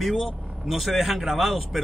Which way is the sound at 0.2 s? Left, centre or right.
Centre.